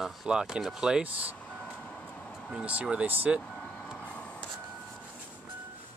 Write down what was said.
Lock into place. You can see where they sit.